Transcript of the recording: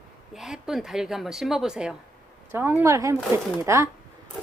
예쁜 다육이 한번 심어보세요. 정말 행복해집니다.